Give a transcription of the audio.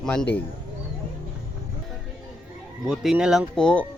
Monday. Buti na lang po.